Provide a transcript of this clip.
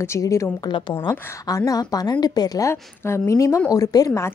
GT ரூம்குள்ளே போனோம். ஆனால் 12 பேரில் மினிமம் ஒரு பேர் மேத்ஸ்.